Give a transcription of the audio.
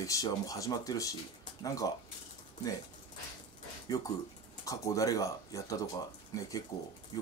歴史はもう始まってるし、なんかね、よく過去誰がやったとかね、結構よ。